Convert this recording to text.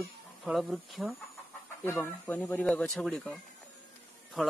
ଫଳ ବୃକ୍ଷ ଏବଂ ପନିପରିବା ଗଛ ଗୁଡ଼ିକ ଫଳ।